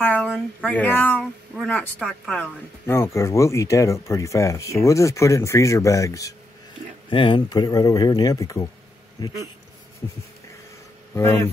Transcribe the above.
Right now, we're not stockpiling. No, because we'll eat that up pretty fast. So we'll just put it in freezer bags. Yep. And put it right over here in the Epicool.